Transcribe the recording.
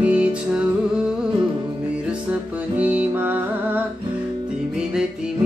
छौ मेरो सपनीमा, तिमी नै तिमी।